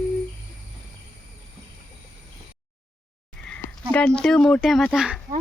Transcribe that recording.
ಗಂಟು ಮೂಟೆ ಮತ.